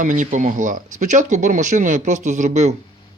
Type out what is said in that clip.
Мені помогла. Спочатку бормашиною просто зробив.